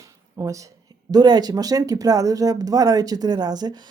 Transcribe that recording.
Ось. До речі, машинки прали вже два, навіть чи три рази.